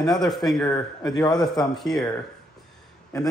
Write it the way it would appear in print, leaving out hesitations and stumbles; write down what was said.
Another finger, your other thumb here. And